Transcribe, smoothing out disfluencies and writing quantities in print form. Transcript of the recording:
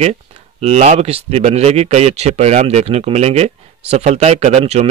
लाभ की स्थिति बनी रहेगी, कई अच्छे परिणाम देखने को मिलेंगे, सफलता कदम चूमे।